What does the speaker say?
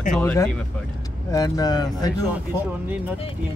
It's all a team effort. And thank you. It's only not team.